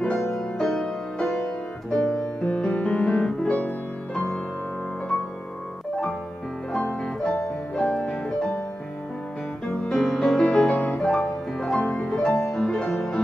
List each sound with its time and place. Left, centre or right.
0.3 s music: centre
6.8 s music: centre
9.7 s music: centre